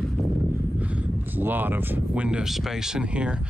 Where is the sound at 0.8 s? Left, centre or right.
Centre.